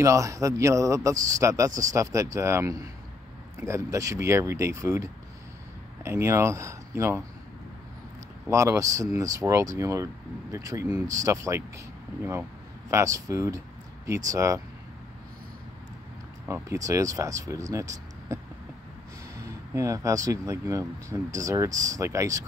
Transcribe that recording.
That's the stuff that should be everyday food. And a lot of us in this world, they're treating stuff like, fast food, pizza. Well, pizza is fast food, isn't it? Yeah, fast food, like, and desserts like ice